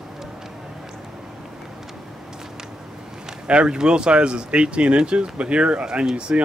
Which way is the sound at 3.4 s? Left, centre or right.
Right.